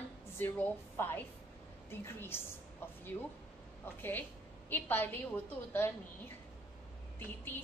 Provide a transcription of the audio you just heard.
105 degrees of you, OK，105度的你，弟弟。